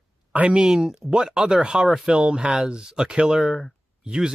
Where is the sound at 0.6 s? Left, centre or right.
Centre.